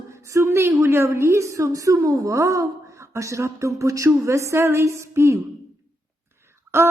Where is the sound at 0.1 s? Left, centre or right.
Right.